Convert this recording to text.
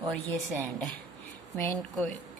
और ये सैंड है। मैं इनको।